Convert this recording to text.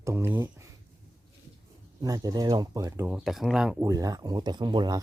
ตรงนี้ น่าจะได้ลองเปิดดู แต่ข้างล่างอุ่นละโอ้โหแต่ข้างบนรา